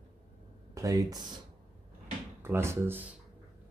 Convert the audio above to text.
Plates, glasses.